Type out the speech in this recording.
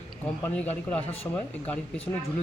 কোম্পানির গাড়ি করে আসার সময় এই গাড়ির পেছনে ঝুলে।